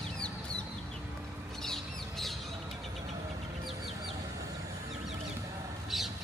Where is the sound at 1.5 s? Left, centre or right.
Centre.